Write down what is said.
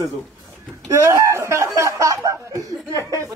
Eso.